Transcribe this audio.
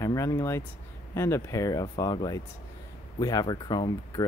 Running lights and a pair of fog lights. We have our chrome grille.